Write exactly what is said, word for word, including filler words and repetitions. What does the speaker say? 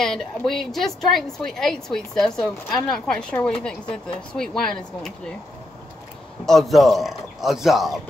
And we just drank sweet, ate sweet stuff, so I'm not quite sure what he thinks that the sweet wine is going to do. Azab, azab.